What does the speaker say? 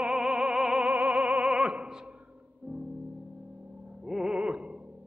Хоть.